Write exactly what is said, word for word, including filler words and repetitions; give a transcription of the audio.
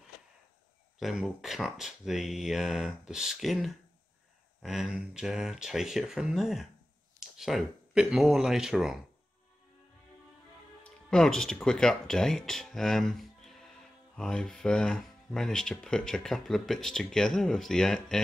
Then we'll cut the, uh, the skin and uh, take it from there. So, a bit more later on. Well, just a quick update. Um, I've uh, managed to put a couple of bits together of the